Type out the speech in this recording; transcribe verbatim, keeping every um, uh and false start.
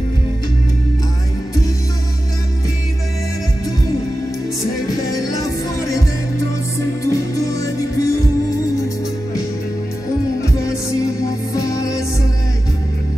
Hai tutto da vivere tu, sei bella fuori e dentro, sei tutto e di più. Un pessimo affare sarei.